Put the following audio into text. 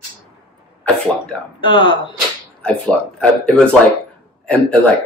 I flunked out. Oh. I flunked. It was like, and like,